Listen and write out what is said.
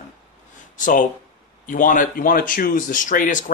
So you want to choose the straightest